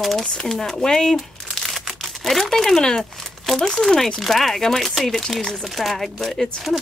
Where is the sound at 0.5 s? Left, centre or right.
Centre.